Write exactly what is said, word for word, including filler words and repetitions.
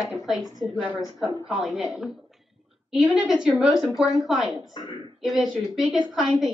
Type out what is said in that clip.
Second place to whoever's come calling in. Even if it's your most important client, even if it's your biggest client that